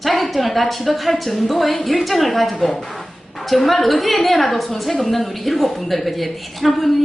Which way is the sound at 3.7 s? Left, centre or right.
Centre.